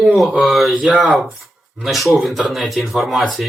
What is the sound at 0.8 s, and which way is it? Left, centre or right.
Speech, centre.